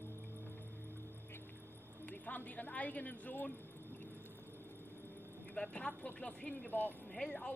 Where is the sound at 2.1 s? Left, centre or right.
Left.